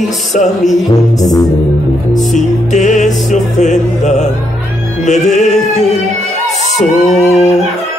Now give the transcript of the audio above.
Mis amigos, sin que se ofendan, me dejen solo.